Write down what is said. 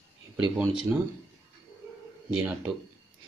இப்படி போணுச்சுன்னா G02.